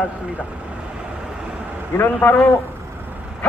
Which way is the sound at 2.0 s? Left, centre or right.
Left.